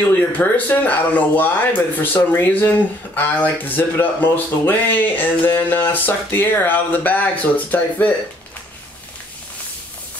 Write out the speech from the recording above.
Peculiar person, I don't know why, but for some reason I like to zip it up most of the way and then suck the air out of the bag so it's a tight fit.